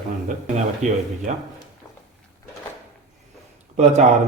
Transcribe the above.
ഉണ്ട്. ഇളക്കി യോജിപ്പിക്കാം. അപ്പോൾ ആ ചാറ്.